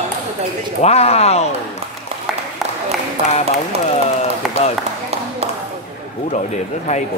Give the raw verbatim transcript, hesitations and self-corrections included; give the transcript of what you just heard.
Wow, pha bóng uh, tuyệt vời, cú đội điểm rất hay của.